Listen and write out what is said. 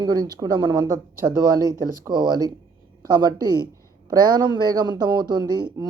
గురించి కూడా మనం అంతా చదవాలి, తెలుసుకోవాలి. కాబట్టి ప్రయాణం వేగవంతమవుతుంది.